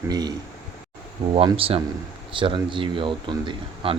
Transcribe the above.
మీ వంశం చిరంజీవి అవుతుంది అని.